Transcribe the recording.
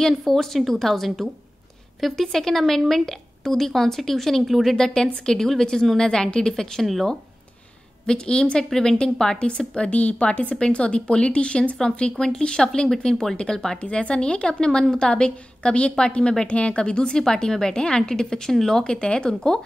Reinforced in 2002. 52nd Amendment to the Constitution included the 10th schedule, which is known as anti-defection law, which aims at preventing the participants or the politicians from frequently shuffling between political parties. ऐसा नहीं है कि अपने मन मुताबिक कभी एक party में बैठे हैं, कभी दूसरी पार्टी में बैठे हैं। Anti defection law के तहत उनको